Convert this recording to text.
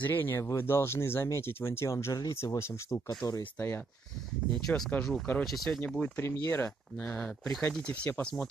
Зрения вы должны заметить вон те жерлицы 8 штук, которые стоят. Ничего скажу. Короче, сегодня будет премьера. Приходите все, посмотрим.